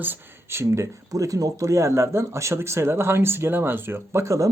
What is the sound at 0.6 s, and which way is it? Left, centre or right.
Speech, right.